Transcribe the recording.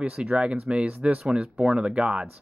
Obviously Dragon's Maze. This one is Born of the Gods.